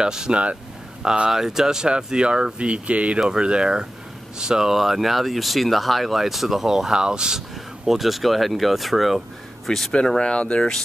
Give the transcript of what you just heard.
Chestnut. It does have the RV gate over there. So now that you've seen the highlights of the whole house, we'll just go ahead and go through. If we spin around, there's